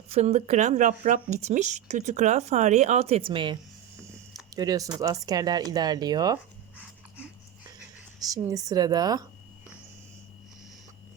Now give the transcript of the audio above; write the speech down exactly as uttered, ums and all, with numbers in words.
Fındık kıran rap rap gitmiş kötü kral fareyi alt etmeye. Görüyorsunuz askerler ilerliyor. Şimdi sırada.